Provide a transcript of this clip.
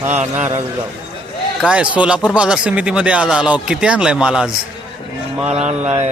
हा, नाराज जाऊ. काय सोलापूर बाजार समितीमध्ये आज आला हो, किती आणलाय माल आज? माल आणलाय.